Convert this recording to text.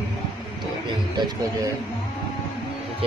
तो अभी हम टच को जो है।